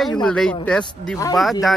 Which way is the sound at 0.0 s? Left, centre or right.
Centre.